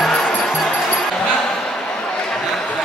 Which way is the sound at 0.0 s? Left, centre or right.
Centre.